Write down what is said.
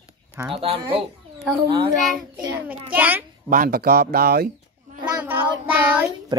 ថា តាមគ្រូ ព្រះជាម្ចាស់ បានប្រកបដោយ បានប្រកបដោយ។